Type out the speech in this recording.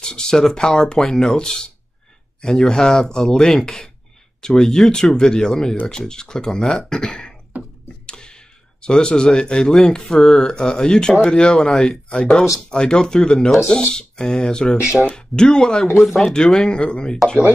Set of PowerPoint notes, and you have a link to a YouTube video. Let me actually just click on that. So this is a link for a YouTube video, and I go through the notes and sort of do what I would be doing. Oh, let me.